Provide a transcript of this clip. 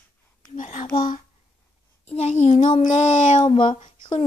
บ่ล่ะบ่ อีหลาหิวนมแล้วบ่ คุณ